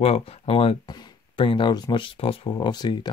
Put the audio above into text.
Well, I want to bring it out as much as possible. Obviously, the